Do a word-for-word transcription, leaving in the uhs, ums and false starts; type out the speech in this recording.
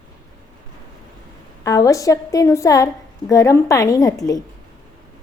आवश्यकतेनुसार गरम पाणी घातले.